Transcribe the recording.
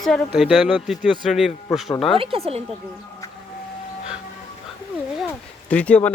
তো এটা হলো তৃতীয় শ্রেণীর প্রশ্ন না? পরীক্ষা চলেন তো। তৃতীয় মানে।